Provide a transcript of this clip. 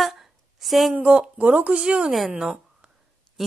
戦後5、60年の。